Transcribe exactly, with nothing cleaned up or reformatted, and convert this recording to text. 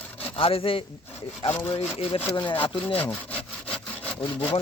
আর এসে আমাকে এই- এই ব্যবসা মানে আতুর নিয়ে হোক ওই ভুবন।